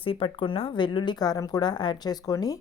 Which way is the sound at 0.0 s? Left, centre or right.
Left.